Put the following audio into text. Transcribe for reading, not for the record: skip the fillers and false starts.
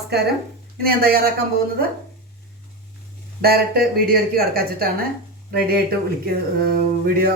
നമസ്കാരം. ഇന്ന് ഞാൻ തയ്യാറാക്കാൻ പോകുന്നത് ഡയറക്റ്റ് വീഡിയോയിലേക്ക് കടക്കാച്ചിട്ടാണ്. റെഡിയായിട്ട് വീഡിയോ.